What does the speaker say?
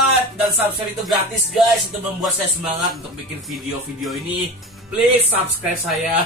Dan subscribe itu gratis guys, itu membuat saya semangat untuk bikin video-video ini. Please subscribe saya.